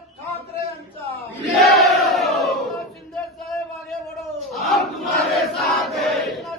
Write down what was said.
ठाकरे यांचा. शिंदे साहेब आगे बढ़ो, हम तुम्हारे साथ हैं.